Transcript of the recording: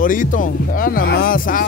Torito, ah, nada más.